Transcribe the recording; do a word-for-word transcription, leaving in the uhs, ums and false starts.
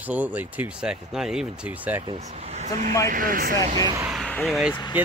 Absolutely two seconds. Not even two seconds. It's a microsecond. Anyways, get